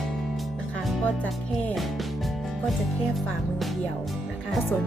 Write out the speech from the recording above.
นะคะ ก็จะแค่ฝ่ามือเดียวนะคะสน